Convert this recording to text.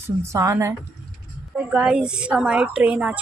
सुनसान है। तो गाइस हमारी ट्रेन आ।